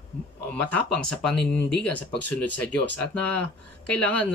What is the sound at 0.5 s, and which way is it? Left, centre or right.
Speech, centre.